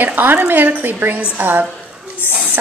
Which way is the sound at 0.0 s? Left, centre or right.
Right.